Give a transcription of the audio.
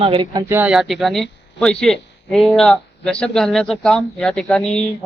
नागरिकांच्या या ठिकाणी पैसे हे घशात घालण्याचं काम या ठिकाणी.